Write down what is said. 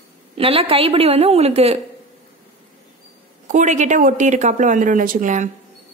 நல்லா கைப்பிடி வந்து உங்களுக்கு கூட கிட்ட ஒட்டி இருக்காப்புல வந்துடும்னு வச்சுக்கோங்களேன்.